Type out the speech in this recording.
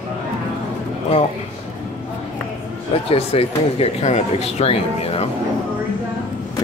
Well, let's just say things get kind of extreme, you know?